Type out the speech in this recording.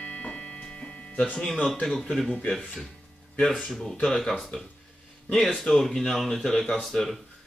Zacznijmy od tego, który był pierwszy. Pierwszy był Telecaster. Nie jest to oryginalny Telecaster.